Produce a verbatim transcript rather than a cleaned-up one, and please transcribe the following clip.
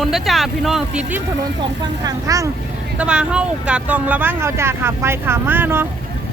นนะจ้าพี่น้องติดริมถนนสองฝั่งข้างทางแต่ว่าเฮากะต้องระวังเอาจากขาไปขามาเนาะ